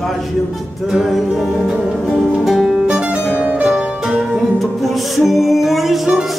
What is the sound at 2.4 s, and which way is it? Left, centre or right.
Music, centre.